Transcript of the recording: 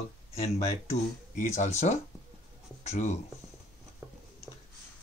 N by 2 is also true.